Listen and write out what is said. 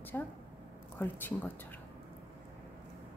살짝 걸친 것처럼.